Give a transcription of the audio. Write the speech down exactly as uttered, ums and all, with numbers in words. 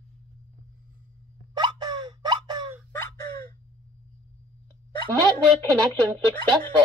Network connection successful.